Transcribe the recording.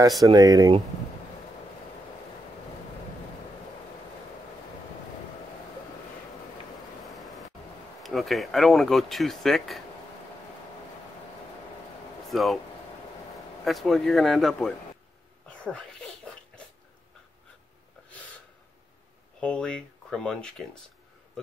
Fascinating. Okay, I don't want to go too thick, so that's what you're going to end up with. Alrighty. Holy crummunchkins.